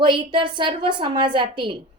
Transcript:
व इतर सर्व समाजातील.